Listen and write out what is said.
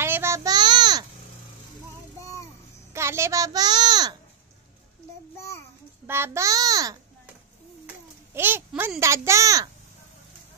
काळे बाबा, काले बाबा, बाबा, ए मन दादा.